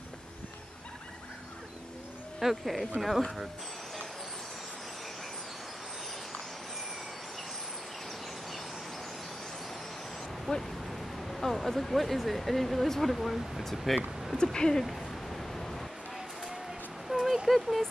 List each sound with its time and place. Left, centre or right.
2.4 s speech: centre
10.5 s speech: centre
14.3 s speech: centre
14.9 s a sound: centre
17.1 s a sound: centre
17.5 s speech: centre